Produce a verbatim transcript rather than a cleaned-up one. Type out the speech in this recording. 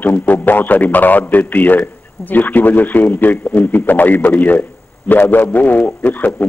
उनको बहुत सारी मराआत देती है, जिसकी वजह से उनके उनकी कमाई बढ़ी है। लिहाजा वो इस।